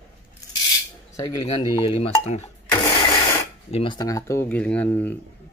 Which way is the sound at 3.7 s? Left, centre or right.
Centre.